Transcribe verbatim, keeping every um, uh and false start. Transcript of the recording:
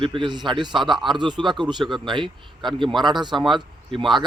व्हेरिफिकेशनसाठी साधा अर्जसुद्धा करू शकत नाही, कारण की मराठा समाज ही मागास.